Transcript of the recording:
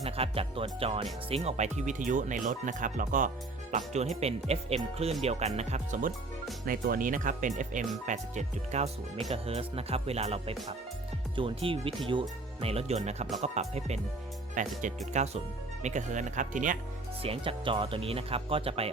นะครับจากตัวจอเนี่ย sync ออกไปที่วิทยุในรถนะครับเราก็ปรับจูนให้เป็น FM คลื่นเดียวกันนะครับ สมมุติในตัวนี้นะครับเป็น FM 87.90 MHz นะครับเวลาเราไปปรับ จูนที่วิทยุในรถยนต์นะครับ เราก็ปรับให้เป็น 87.90 MHz นะครับทีเนี้ยเสียงจากจอตัวนี้นะครับก็จะไป